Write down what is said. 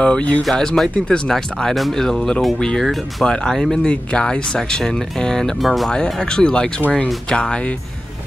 So you guys might think this next item is a little weird, but I am in the guy section and Mariah actually likes wearing guy